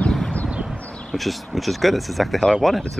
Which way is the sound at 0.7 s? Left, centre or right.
Left.